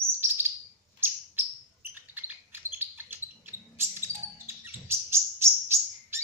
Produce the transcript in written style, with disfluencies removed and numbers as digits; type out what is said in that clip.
(no speech)